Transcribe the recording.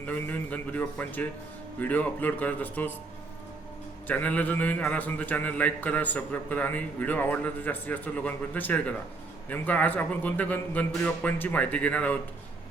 नवीन नवीन Ganpati बाप्पांचे video upload करत असतो. चॅनलला जर नवीन आला असेल तर चॅनल लाईक करा, सबस्क्राईब करा आणि व्हिडिओ आवडला तर जास्तीत जास्त लोकांपर्यंत शेअर करा. नेमका आज आपण कोणत्या गणपती बाप्पांची माहिती घेणार आहोत?